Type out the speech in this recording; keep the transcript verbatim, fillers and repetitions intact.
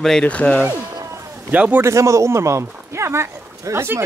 Beneden ge... Jouw bord ligt helemaal eronder, man. Ja, maar als ik